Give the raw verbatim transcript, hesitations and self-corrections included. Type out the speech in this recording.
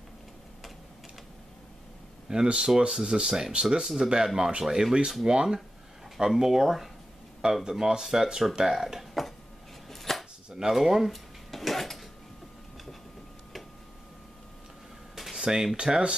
And the source is the same. So this is a bad modulator. At least one or more of the MOSFETs are bad. This is another one. Same test.